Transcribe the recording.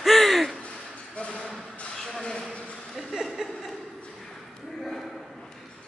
Sure I am.